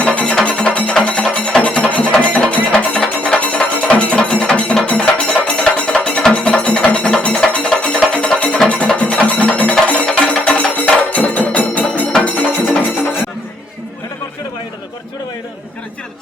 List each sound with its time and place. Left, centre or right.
0.0 s music: centre